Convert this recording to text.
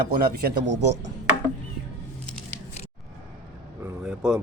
Po natin siyang tumubo. Oh, ayan po.